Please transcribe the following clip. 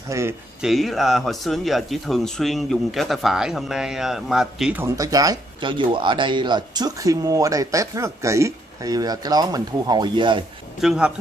Thì chỉ là hồi xưa đến giờ chỉ thường xuyên dùng kéo tay phải, hôm nay mà chỉ thuận tay trái. Cho dù ở đây là trước khi mua ở đây test rất là kỹ thì cái đó mình thu hồi về. Trường hợp.